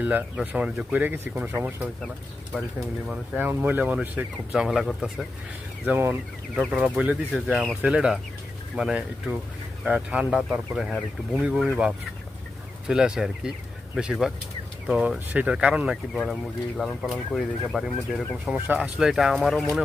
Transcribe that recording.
ব্যবসা বাণিজ্য করে গেছি, কোনো সমস্যা হয়েছে না। বাড়ির ফ্যামিলির মানুষ, এখন মহিলা মানুষে খুব ঝামেলা করতেছে। যেমন ডক্টররা বলে দিছে যে আমার ছেলেটা মানে একটু ঠান্ডা, তারপরে হ্যাঁ একটু বমি বমি ভাব চলে আসে আর কি বেশিরভাগ। তো সেটার কারণ নাকি ব্রয়লার মুরগি লালন পালন করে দেখে বাড়ির মধ্যে এরকম সমস্যা। আসলে এটা আমারও মনে।